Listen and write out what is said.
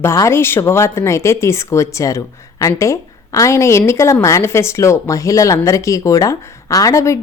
భారీ శుభవార్తనైతే తీసుకువచ్చారు. అంటే ఆయన ఎన్నికల మేనిఫెస్టోలో మహిళలందరికీ కూడా ఆడబిడ్డ.